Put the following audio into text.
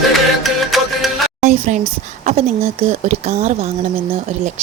Hi friends, അപ്പോൾ നിങ്ങൾക്ക് ഒരു കാർ വാങ്ങണമെന്ന് ഒരു ലക്ഷ്യം.